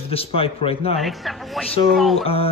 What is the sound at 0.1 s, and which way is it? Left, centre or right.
Speech, centre.